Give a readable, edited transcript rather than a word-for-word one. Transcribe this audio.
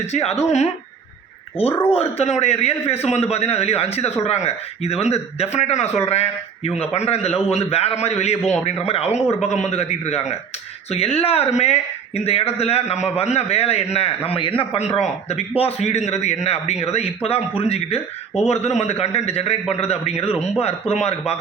அதுவும் ஒருத்தனுடைய ரியல் ஃபேஸும் வந்து பார்த்தீங்கன்னா வெளியே அன்சிதா சொல்கிறாங்க, இது வந்து டெஃபினட்டாக நான் சொல்கிறேன், இவங்க பண்ணுற இந்த லவ் வந்து வேறு மாதிரி வெளியே போகும் அப்படின்ற மாதிரி அவங்க ஒரு பக்கம் வந்து கத்திட்டு இருக்காங்க. ஸோ எல்லாருமே இந்த இடத்துல நம்ம வந்த வேலை என்ன, நம்ம என்ன பண்ணுறோம், இந்த பிக் பாஸ் வீடுங்கிறது என்ன அப்படிங்கிறத இப்போ தான் புரிஞ்சுக்கிட்டு ஒவ்வொருத்தரும் வந்து கண்டென்ட் ஜென்ரேட் பண்ணுறது அப்படிங்கிறது ரொம்ப அற்புதமாக இருக்குது பார்க்க.